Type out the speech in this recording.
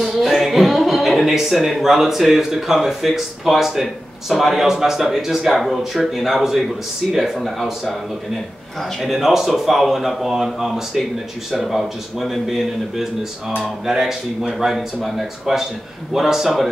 thing, and then they send in relatives to come and fix parts that somebody else messed up. It just got real tricky, and I was able to see that from the outside looking in. Gotcha. And then also following up on a statement that you said about just women being in the business, that actually went right into my next question. What are some of the